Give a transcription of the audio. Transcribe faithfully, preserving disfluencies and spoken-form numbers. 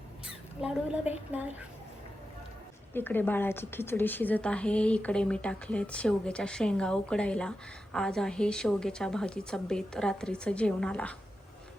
लाडूला भेटणार. इकडे बाळाची खिचडी शिजत आहे. इकडे मी टाकलेत शेवग्याच्या शेंगा उकडायला. आज आहे शेवग्याच्या भाजीचा बेत रात्रीचं जेवणाला.